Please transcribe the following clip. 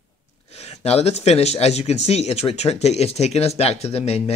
Now that it's finished, as you can see, it's taken us back to the main menu.